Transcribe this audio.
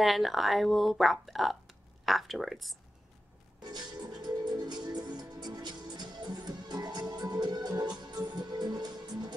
Then I will wrap up afterwards.